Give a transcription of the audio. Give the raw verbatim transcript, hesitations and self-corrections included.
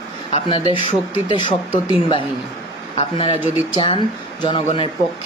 আপনাদের শক্তিতে শক্ত তিন বাহিনী। আপনারা যদি চান জনগণের পক্ষে।